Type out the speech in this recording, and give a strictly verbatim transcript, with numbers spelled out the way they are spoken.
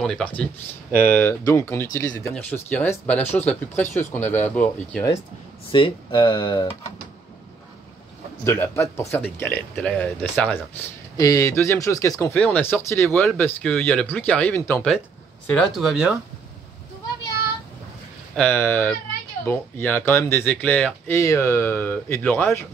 On est parti. Euh, donc on utilise les dernières choses qui restent. Bah, la chose la plus précieuse qu'on avait à bord et qui reste, c'est euh, de la pâte pour faire des galettes de, la, de sarrasin. Et deuxième chose, qu'est-ce qu'on fait? On a sorti les voiles parce qu'il y a la pluie qui arrive, une tempête. C'est là, tout va bien? Tout va bien. Euh, bon, il y a quand même des éclairs et, euh, et de l'orage.